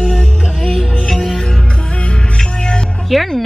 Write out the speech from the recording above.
You're